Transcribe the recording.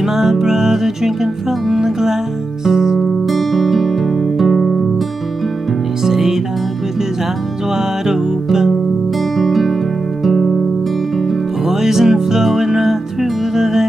My brother drinking from the glass. They say he died with his eyes wide open, poison flowing right through the veins.